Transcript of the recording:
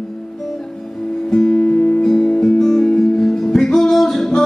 People, don't you